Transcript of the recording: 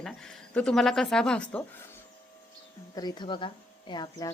ना, तो तुम्हाला कसा भासतो. तर इथं बघा, हे आपल्या.